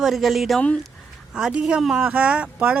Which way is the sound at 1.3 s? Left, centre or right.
Centre.